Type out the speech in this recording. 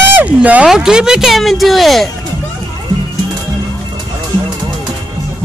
No, Gabriel can't even do it.